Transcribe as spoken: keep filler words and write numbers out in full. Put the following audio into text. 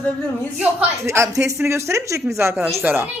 Gösterebilir miyiz? Yok, hayır. Te- Testini gösteremeyecek miyiz arkadaşlara? Testini.